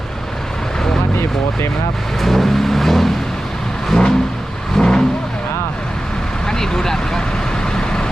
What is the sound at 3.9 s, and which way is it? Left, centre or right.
Vehicle, centre.